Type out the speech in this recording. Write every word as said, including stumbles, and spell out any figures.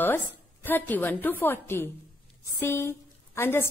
Verse thirty-one to forty. See, understand.